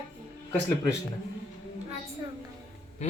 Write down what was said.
कसले प्रश्न? आज सांगा.